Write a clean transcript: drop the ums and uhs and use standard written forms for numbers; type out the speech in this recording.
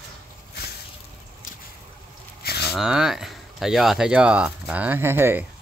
Đấy, thấy chưa, thấy chưa? Đấy.